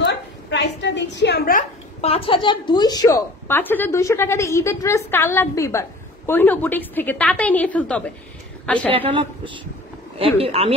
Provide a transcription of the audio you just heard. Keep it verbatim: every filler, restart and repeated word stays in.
প্রাইসটা দিচ্ছি আমরা পাঁচ হাজার দুইশো, পাঁচ হাজার দুইশো টাকা দিয়ে ঈদের ড্রেস কার লাগবে এবার কোহিনূর বুটিক্স থেকে তাড়াতাড়ি নিয়ে ফেলতে হবে। আচ্ছা, ক্যাটালগ আমি।